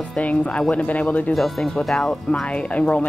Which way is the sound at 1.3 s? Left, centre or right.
Centre.